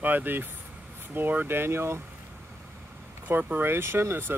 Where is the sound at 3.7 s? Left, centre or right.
Right.